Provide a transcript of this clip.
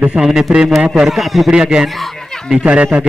सामने प्रेम वहां पर काफी बढ़िया गेंद, नीचा रहता।